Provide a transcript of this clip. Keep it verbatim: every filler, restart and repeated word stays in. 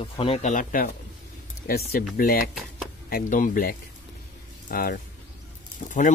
ফোনের কালারটা এসছে ব্ল্যাক, একদম ব্ল্যাক। আর ফোনের।